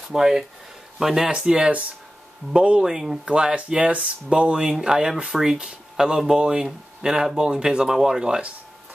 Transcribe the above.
My nasty ass bowling glass. Yes, bowling. I am a freak. I love bowling, and I have bowling pins on my water glass.